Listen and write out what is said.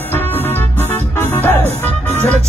Hey!